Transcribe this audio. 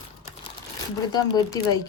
இப்படித்தான் வெட்டி.